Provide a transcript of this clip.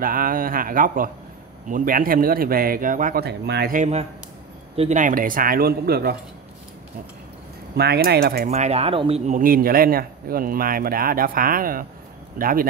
Đã hạ góc rồi, muốn bén thêm nữa thì về các bác có thể mài thêm ha. Chứ cái này mà để xài luôn cũng được rồi. Mài cái này là phải mài đá độ mịn 1000 trở lên nha. Chứ còn mài mà đá phá, đá Việt